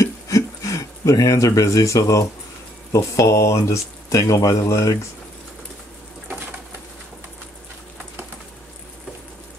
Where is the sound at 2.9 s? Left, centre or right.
Left.